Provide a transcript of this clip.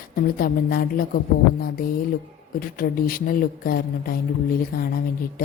നമ്മൾ തമിഴ്നാട്ടിലൊക്കെ പോകുന്ന അതേ ലുക്ക്, ഒരു ട്രഡീഷണൽ ലുക്കായിരുന്നു കേട്ടോ അതിന്റെ ഉള്ളിൽ കാണാൻ വേണ്ടിയിട്ട്.